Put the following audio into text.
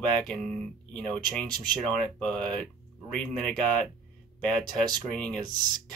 Back and, you know, change some shit on it, but reading that it got bad test screening is